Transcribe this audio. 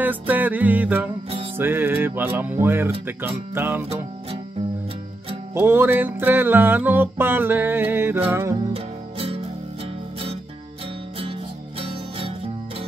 Esta herida se va la muerte cantando por entre la nopalera.